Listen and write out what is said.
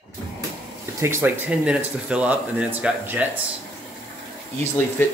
It takes like 10 minutes to fill up, and then it's got jets. Easily fit.